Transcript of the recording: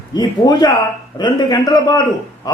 ఈ పూజ 2 గంటల పాటు.